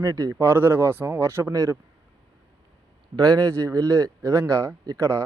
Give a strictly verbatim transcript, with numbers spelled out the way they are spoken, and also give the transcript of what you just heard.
నీటి పారుదల కోసం వర్షపు నీరు డ్రైనేజీ వెళ్ళే విధంగా ఇక్కడ.